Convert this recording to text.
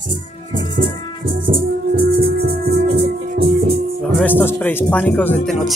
Los restos prehispánicos de Tenochtitlan.